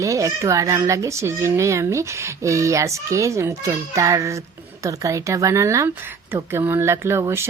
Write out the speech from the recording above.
একটু আরাম লাগে, সেই জন্যই আমি এই আজকে চলতার তরকারিটা বানালাম। তো কেমন লাগলো অবশ্যই।